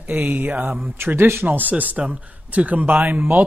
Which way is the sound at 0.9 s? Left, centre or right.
Right.